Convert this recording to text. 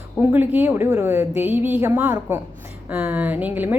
உங்களுக்கே அப்படியே ஒரு தெய்வீகமாக இருக்கும். நீங்களுமே.